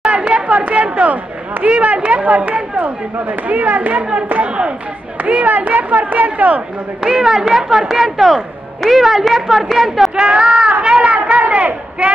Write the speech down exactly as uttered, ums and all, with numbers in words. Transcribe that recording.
El diez por ciento, ¡viva el diez por ciento! ¡Viva el diez por ciento! ¡Viva el diez por ciento! ¡Viva el diez por ciento! ¡Viva el diez por ciento! ¡Que baje el alcalde! ¡Que